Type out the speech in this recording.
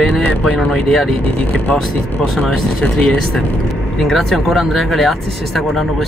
Bene, poi non ho idea di che posti possono esserci a Trieste. Ringrazio ancora Andrea Galeazzi se sta guardando.